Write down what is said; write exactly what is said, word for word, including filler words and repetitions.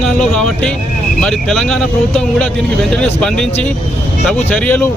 తెలంగాణలో కాబట్టి మరి తెలంగాణ ప్రభుత్వం కూడా దీనికి వెంటనే స్పందించి తగు చర్యలు.